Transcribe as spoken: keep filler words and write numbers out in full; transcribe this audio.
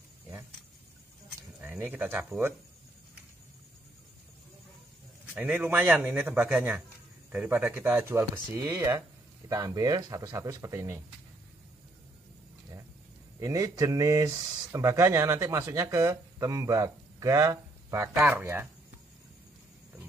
Ya. Nah, ini kita cabut. Nah, ini lumayan ini tembaganya. Daripada kita jual besi ya, kita ambil satu-satu seperti ini. Ya. Ini jenis tembaganya nanti masuknya ke tembaga bakar ya.